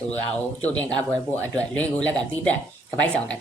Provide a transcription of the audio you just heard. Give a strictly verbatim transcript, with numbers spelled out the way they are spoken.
ဆိုတာကိုကြိုတင်ကာကွယ်ဖို့အတွက်လွင်ကိုလက်ကသီးသန့်ခါးပိုက်ဆောင်တာ။